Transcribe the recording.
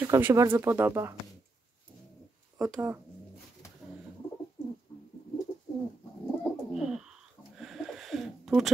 Mi się bardzo podoba. Oto. Tu.